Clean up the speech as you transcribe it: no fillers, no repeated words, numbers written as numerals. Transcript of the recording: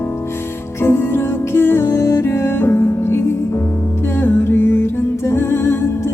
그렇게 어려운 이별을 한단다.